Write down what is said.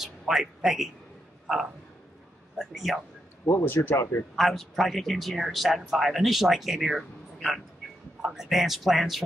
Wife, Peggy. But, you know, What was your job here? I was a project engineer at Saturn V. Initially, I came here working on advanced plans for